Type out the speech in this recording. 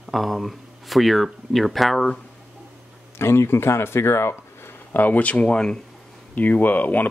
for your power, and you can kind of figure out which one you want to